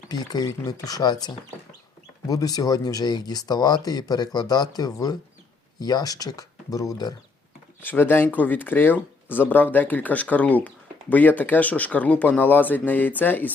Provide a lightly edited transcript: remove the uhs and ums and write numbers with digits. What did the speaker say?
Пікають, метушаться. Буду сьогодні вже їх діставати і перекладати в ящик брудер. Швиденько відкрив, забрав декілька шкарлуп, бо є таке, що шкарлупа налазить на яйце і